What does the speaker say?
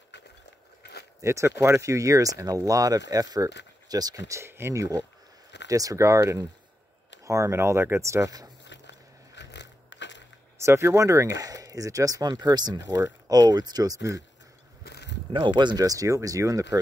It took quite a few years and a lot of effort, just continual disregard and harm and all that good stuff. So if you're wondering, is it just one person or, oh, it's just me? No, it wasn't just you. It was you and the person.